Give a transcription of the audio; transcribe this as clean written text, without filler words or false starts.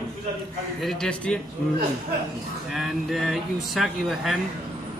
Very tasty. And you suck your hand.